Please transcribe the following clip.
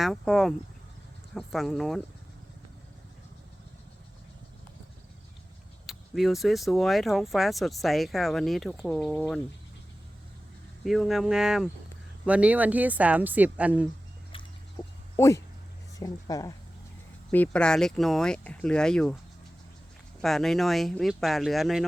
ำพร้อม ฝั่งโน้น วิวสวยๆ ท้องฟ้าสดใสค่ะ วันนี้ทุกคน วิวงามๆ วันนี้วันที่ 30 อัน อุ้ย เสียงปลา มีปลาเล็กน้อย เหลืออยู่ ปลาน้อยๆ มีปลาเหลือน้อยๆ